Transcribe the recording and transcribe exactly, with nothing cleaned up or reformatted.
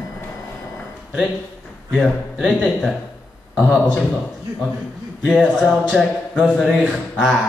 Red. Yeah. Red dort. Aha, okay. Okay. Yeah, Soundcheck, nur für dich. Ah.